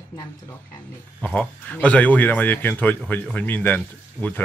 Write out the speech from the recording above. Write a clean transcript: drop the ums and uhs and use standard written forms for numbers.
Nem tudok enni. Aha. Az a jó hírem egyébként, hogy mindent ultra.